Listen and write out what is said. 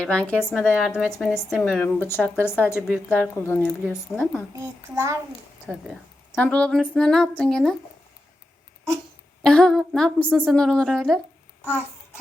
Ben kesmede yardım etmeni istemiyorum. Bıçakları sadece büyükler kullanıyor, biliyorsun değil mi? Büyükler mi? Tabii. Sen dolabın üstüne ne yaptın gene? Ne yapmışsın sen oralara öyle? Pasta.